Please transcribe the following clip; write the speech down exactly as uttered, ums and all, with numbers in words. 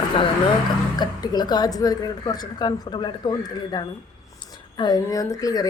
സാധാരണ കട്ടികളെ കാജൽ വരയ്ക്കുന്നതിനെക്കാട്ടി കുറച്ചുകൂടി കംഫർട്ടബിളായിട്ട് തോന്നിയിട്ടുള്ള ഇതാണ്. അതിനെ ഒന്ന് ക്ലിയർ.